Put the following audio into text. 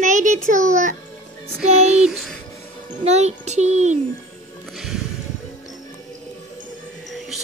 Made it to stage 19.